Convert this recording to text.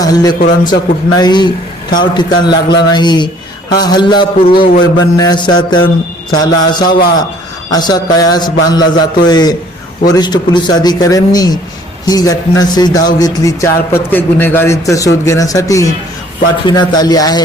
हल्लेखोरांचा कुठलाही ठाव ठिकाण लागला नाही. हा हल्ला पूर्व वैमनस्यातून झाला असावा असा कयास बांधला जातोय. वरिष्ठ पोलीस अधिकाऱ्यांनी ही घटनास्थळी धाव घेतली. चार पथके गुन्हेगारींचा शोध घेण्यासाठी पाठविण्यात आली आहे.